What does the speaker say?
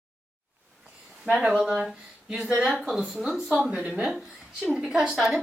Merhabalar. Yüzdeler konusunun son bölümü. Şimdi birkaç tane